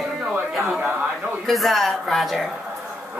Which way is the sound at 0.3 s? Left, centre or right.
Centre.